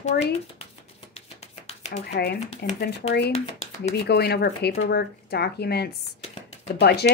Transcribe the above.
Okay, inventory. Maybe going over paperwork, documents, the budget.